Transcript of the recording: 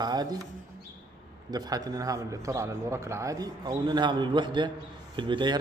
عادي، ده في حالة ان أنا هعمل الإطار على الوراق العادي، أو ان أنا هعمل الوحدة في البداية.